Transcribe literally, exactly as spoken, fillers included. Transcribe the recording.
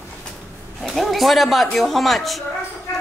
I think this What about you? How much?